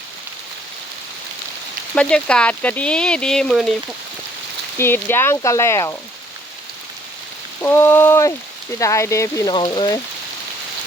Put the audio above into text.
บรรยากาศก็ดีดี มื้อนี้กรีดยางก็แล้ว โอ้ย เสียดายเด้พี่น้องเอ้ย